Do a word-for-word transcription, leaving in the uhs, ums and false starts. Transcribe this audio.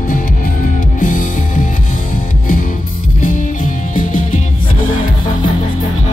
Seberapa pantaskah?